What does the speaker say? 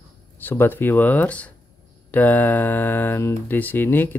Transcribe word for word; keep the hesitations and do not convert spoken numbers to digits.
Sobat viewers. Dan di sini kita